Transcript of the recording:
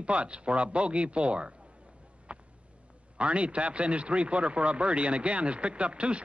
Putts for a bogey 4. Arnie taps in his 3-footer for a birdie and again has picked up 2.